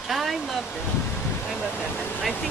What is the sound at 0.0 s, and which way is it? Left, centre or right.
Waterfall, centre.